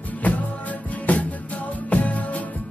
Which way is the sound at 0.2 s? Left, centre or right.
Left.